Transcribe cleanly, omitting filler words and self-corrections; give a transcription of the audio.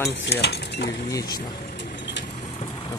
Станція Північна.